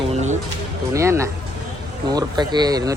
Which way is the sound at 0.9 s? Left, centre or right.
Centre.